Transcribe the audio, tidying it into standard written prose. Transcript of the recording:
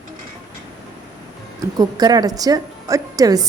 Cooker അടച്ച് ഒറ്റ whistle.